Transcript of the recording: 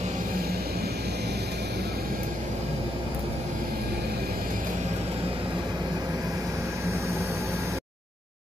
(no speech)